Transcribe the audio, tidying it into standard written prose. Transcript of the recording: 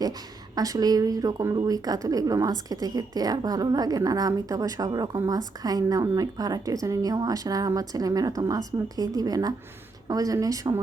আসলে ওই রকম রুই কাতল এগুলো মাছ খেতে খেতে আর ভালো লাগে না। আর আমি তো আবার সব রকম মাছ খাই না, অন্য এক ভাড়াটির জন্য নিয়েও আসে না। আর আমার ছেলেমেয়েরা তো মাছ মুখেই দিবে না, ওই জন্যই সমস্যা।